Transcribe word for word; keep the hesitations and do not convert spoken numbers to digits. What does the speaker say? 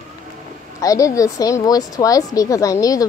I did the same voice twice because I knew the